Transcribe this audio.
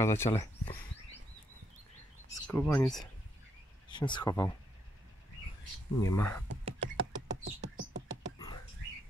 Pokazać, ale skubaniec się schował. Nie ma.